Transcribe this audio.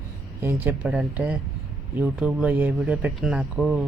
ఏం చెప్పాడంటే, యూట్యూబ్లో ఏ వీడియో పెట్టినా నాకు.